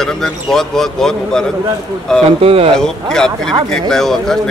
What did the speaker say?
जन्मदिन बहुत बहुत बहुत मुबारक। I hope कि आपके लिए भी केक लाए हो आकाश।